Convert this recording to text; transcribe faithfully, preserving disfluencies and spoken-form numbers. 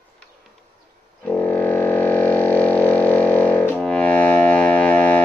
(no speech)